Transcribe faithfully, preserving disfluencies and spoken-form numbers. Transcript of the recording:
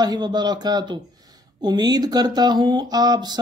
वबरकातुहू। उम्मीद करता हूँ आप।